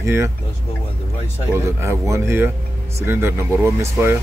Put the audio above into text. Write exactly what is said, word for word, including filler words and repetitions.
Here. Let's go on the right side. Hold on, I have one here. Cylinder number one misfire.